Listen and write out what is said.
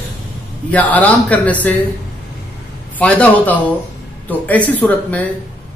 या आराम करने से फ़ायदा होता हो तो ऐसी सूरत में।